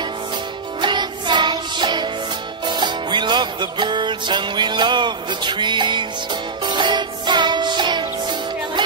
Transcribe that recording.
Roots and shoots. We love the birds and we love the trees. Roots and shoots.